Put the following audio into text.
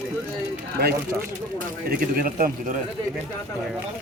ভাই, এটা কি ঢুকে পারতাম ভিতরে?